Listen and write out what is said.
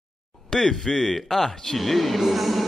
TV Artilheiro.